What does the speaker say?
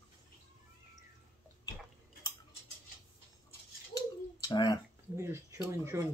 Ah. You're just chewing, chewing.